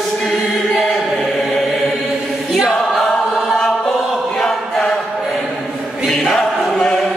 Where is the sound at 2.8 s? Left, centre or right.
Centre.